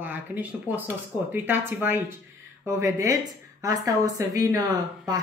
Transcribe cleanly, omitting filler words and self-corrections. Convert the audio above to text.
Că nici nu pot să o scot. Uitați-vă aici. O vedeți? Asta o să vină.